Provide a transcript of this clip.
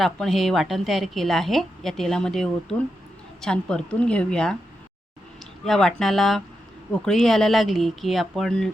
आपण हे वाटण तयार केलं आहे, या तेलामध्ये ओतून छान परतून घेऊया. या वाटणाला उकळी यायला लागली की आपण.